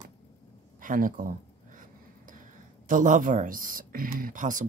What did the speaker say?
Pentacle. The Lovers. Possible.